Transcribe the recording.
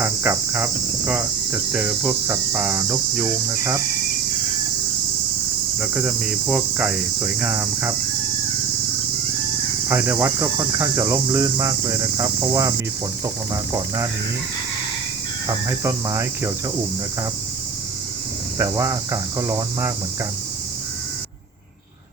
ทางกลับครับ ก็จะเจอพวกสัตว์ป่านกยูงนะครับ แล้วก็จะมีพวกไก่สวยงามครับ ภายในวัดก็ค่อนข้างจะร่มรื่นมากเลยนะครับ เพราะว่ามีฝนตกลงมาก่อนหน้านี้ทำให้ต้นไม้เขียวชอุ่มนะครับ แต่ว่าอากาศก็ร้อนมากเหมือนกัน